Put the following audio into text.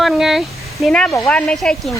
นไงนีน่าบอกว่าไม่ใช่กิ่ง